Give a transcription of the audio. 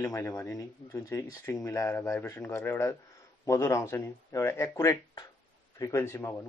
मैले भने नि, जुन चाहिँ स्ट्रिङ मिलाएर भाइब्रेसन गरेर एउटा मधुर आउँछ नि, एउटा एकुरेट फ्रिक्वेन्सीमा भनौँ।